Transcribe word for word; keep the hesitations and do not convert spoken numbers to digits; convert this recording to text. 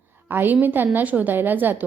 आई, मी त्यांना शोधायला जातो.